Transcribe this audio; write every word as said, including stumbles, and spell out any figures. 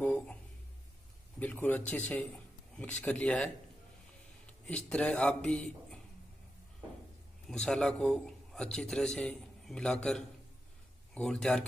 को बिल्कुल अच्छे से मिक्स कर लिया है। इस तरह आप भी मसाला को अच्छी तरह से मिलाकर घोल तैयार।